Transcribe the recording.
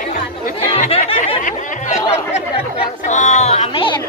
Oh, amin.